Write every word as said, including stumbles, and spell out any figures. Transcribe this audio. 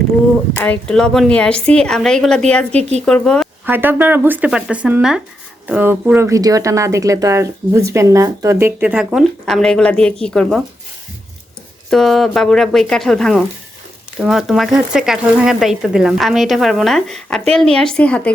লেবু আর একটু লবণ নিয়ে আসছি। আমরা এগুলা দিয়ে আজকে কি করব হয়তো আপনারা বুঝতে পারতেছেন না, তো পুরো ভিডিওটা না দেখলে তো আর বুঝবেন না। তো দেখতে থাকুন আমরা এগুলা দিয়ে কি করব। তো বাবুরা বই কাঁঠাল ভাঙো, তোমা তোমাকে হচ্ছে কাঁঠাল ভাঙার দায়িত্ব দিলাম, আমি এটা পারবো না। আর তেল নিয়ে আসছি হাতে।